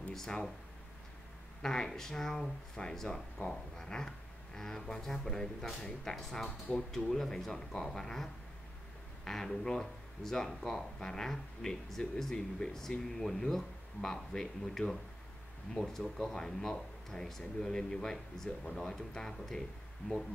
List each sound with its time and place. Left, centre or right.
0.1 s speech: centre
1.6 s speech: centre